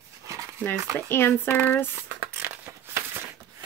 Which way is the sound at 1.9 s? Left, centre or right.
Right.